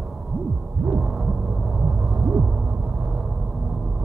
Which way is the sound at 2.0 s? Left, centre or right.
Right.